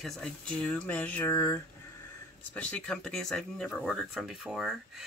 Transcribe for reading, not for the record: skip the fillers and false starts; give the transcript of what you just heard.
Because I do measure, especially companies I've never ordered from before.